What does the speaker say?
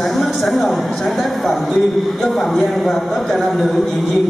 Sáng mắt sáng lòng, sáng tác Phạm Tuyên do Phạm Giang và tất cả nam nữ diễn viên.